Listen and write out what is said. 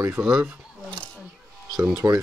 25, 725.